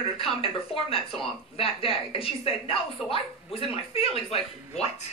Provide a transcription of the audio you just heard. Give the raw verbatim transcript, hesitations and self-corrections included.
Her to come and perform that song that day. And she said no, so I was in my feelings like, what?